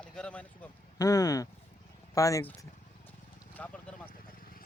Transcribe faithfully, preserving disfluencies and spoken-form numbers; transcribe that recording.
आणि गरम आहे ना शुभम? हम्म, पाणी. कापड गरम असतं.